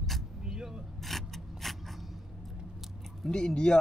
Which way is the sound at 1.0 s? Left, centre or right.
Centre.